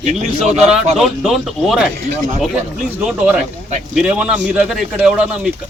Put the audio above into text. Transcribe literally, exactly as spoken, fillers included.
English చదువుతారా? Don't don't over act, okay? Please don't over act. మీరేమన్నా మీ దగ్గర ఇక్కడ ఎవడన్నా మీ.